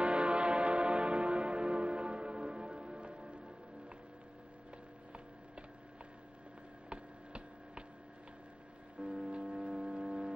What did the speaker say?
(no speech)